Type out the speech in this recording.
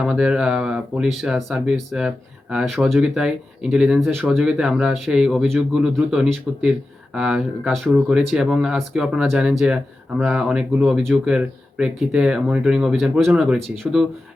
আমাদের police service সহযোগিতায়, ইন্টেলিজেন্সের সহযোগিতায় আমরা সেই অভিযোগগুলো দ্রুত নিষ্পত্তির কাজ শুরু করেছি এবং আজকেও আপনারা জানেন যে আমরা অনেকগুলো অভিযোগের প্রেক্ষিতে মনিটরিং অভিযান পরিচালনা করেছি। শুধু